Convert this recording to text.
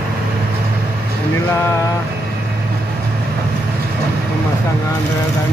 Inilah pemasangan rel.